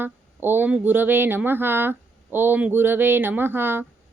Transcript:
ओम गुरवे नमः. ओम गुरवे नमः.